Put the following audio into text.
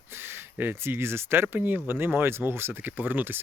Ці візи стерпені, вони мають змогу все-таки повернутися.